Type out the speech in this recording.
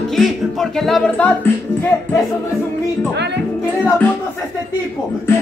Aquí, porque la verdad que eso no es un mito. ¿Qué le da votos a este tipo?